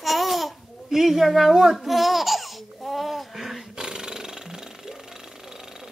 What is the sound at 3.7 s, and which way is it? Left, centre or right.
Jackhammer, right.